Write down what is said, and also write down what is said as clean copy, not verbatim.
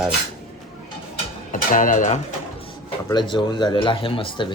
आता दादा आपलं जेवण झालेलं आहे मस्त.